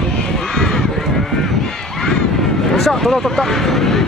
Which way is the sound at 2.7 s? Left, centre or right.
Centre.